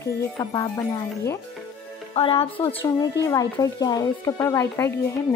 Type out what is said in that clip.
के ये कबाब बना लिए। और आप सोच रहे होंगे कि वाइट वाइट क्या है, इसके ऊपर वाइट वाइट ये है।